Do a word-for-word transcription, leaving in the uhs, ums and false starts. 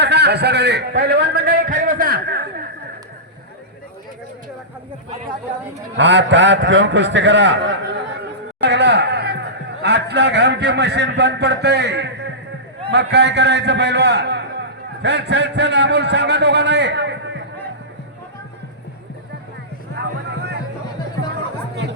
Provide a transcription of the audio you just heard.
बसा खाली. पैलवान मंडळी, खाली बसा. हात हात घेऊन कुस्ती करा. लागला आतला घाम की मशीन बंद पडतंय, मग काय करायचं पैलवान? चल चल चल. अमोल, सांगा दोघांना.